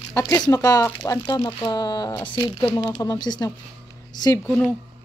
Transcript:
At least maka kuan ka, maka save ka, mga kamamsis, ng save ko no.